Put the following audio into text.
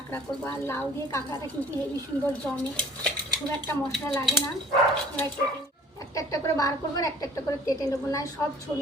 কাঁকড়া করবো। আর লাউ দিয়ে কাঁকড়াটা কিন্তু হেভি সুন্দর জমে, খুব একটা মশলা লাগে না। এবার কেটে একটা একটা করে বার করবো আর একটা একটা করে কেটে নেবো, না সব ছড়িয়ে।